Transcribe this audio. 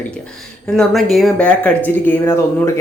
അടിക്കുക. എന്ന് പറഞ്ഞാൽ ഗെയിം ബാക്ക് അടിച്ചിട്ട് ഗെയിമിനകത്ത് ഒന്നുകൂടെ.